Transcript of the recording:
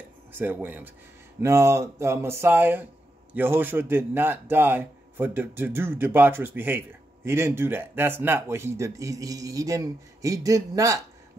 Said Williams. No, Messiah, Yahoshua did not die to do debaucherous behavior. He didn't do that. That's not what he did. He did not.